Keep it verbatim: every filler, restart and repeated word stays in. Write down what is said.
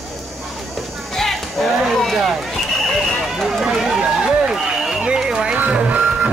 Ôi giời. Ghê quá anh.